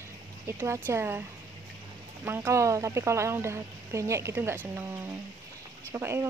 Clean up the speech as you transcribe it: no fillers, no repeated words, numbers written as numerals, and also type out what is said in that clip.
Itu aja mangkel, tapi kalau yang udah banyak gitu nggak seneng. Pokoknya.